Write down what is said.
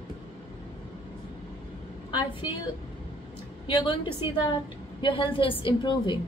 I feel you're going to see that your health is improving.